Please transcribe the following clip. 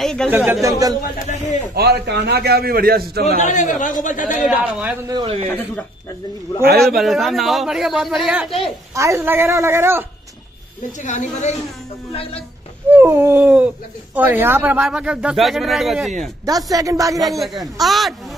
चल चल चल चल। और कान्हा क्या भी बढ़िया सिस्टम है। बहुत बढ़िया बहुत बढ़िया। आयुष लगे रहो लगे रहो। मिर्ची खानी पड़ेगी। और यहाँ पर हमारे पास 10 सेकंड रह गई है, 10 सेकंड बाकी रह गई है। 8।